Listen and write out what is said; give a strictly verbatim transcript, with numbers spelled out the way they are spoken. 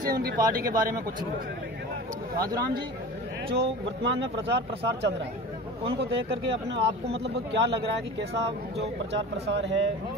उनकी पार्टी के बारे में कुछ नहीं। भादुराम जी, जो वर्तमान में प्रचार प्रसार चल रहा है उनको देख करके अपने आप को मतलब क्या लग रहा है कि कैसा जो प्रचार प्रसार है?